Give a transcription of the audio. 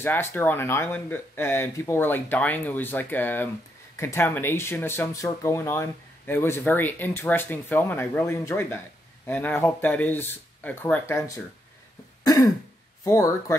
Disaster on an island, and people were like dying. It was like a contamination of some sort going on. It was a very interesting film, and I really enjoyed that. And I hope that is a correct answer. 4.